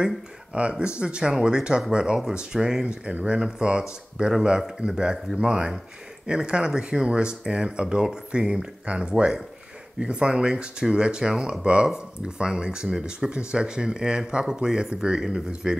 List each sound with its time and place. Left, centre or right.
0.6 s speech: right